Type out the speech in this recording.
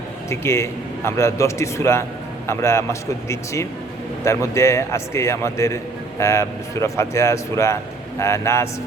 থেকে আমরা 10টি সূরা আমরা মাশক দিচ্ছি। তার মধ্যে আজকে আমাদের সূরা ফাতিহা, সূরা নাস।